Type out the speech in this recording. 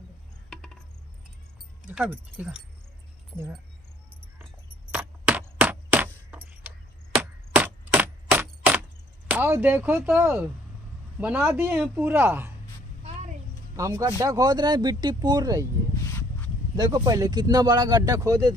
दिखा बिट्टी, दिखा, दिखा। आओ देखो तो, बना दिए हैं पूरा। हम गड्ढा खोद रहे हैं, बिट्टी पूर रही है। देखो पहले कितना बड़ा गड्ढा खोदे।